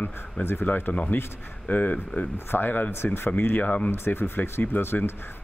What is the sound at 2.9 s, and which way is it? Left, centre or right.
Speech, left.